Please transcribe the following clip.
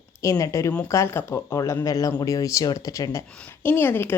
എന്നിട്ടൊരു 3/4 കപ്പോളം വെള്ളം കൂടി ഒഴിച്ച് കൊടുത്തിട്ടുണ്ട്. ഇനി അതിലേക്ക്